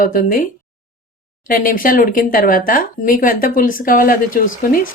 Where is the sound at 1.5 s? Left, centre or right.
Left.